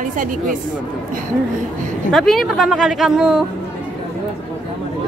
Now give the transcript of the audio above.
Lisa di kuis. Tapi ini pertama kali kamu.